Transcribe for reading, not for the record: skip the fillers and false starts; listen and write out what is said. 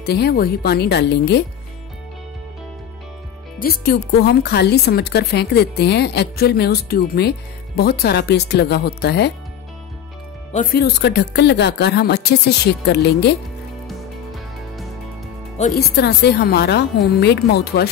हैं वही पानी डाल लेंगे। जिस ट्यूब को हम खाली समझकर फेंक देते हैं, एक्चुअल में उस ट्यूब में बहुत सारा पेस्ट लगा होता है। और फिर उसका ढक्कन लगाकर हम अच्छे से शेक कर लेंगे और इस तरह से हमारा homemade mouth wash.